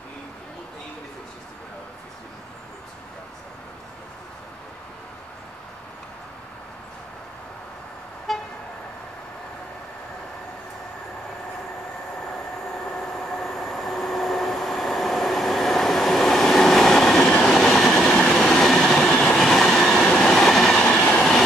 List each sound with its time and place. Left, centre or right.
8.3 s vehicle: centre
12.7 s train: centre
20.8 s train: centre